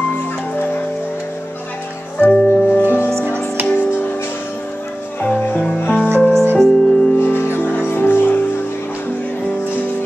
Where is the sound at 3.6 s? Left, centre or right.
Right.